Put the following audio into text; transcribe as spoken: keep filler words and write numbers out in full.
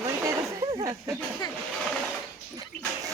મળી.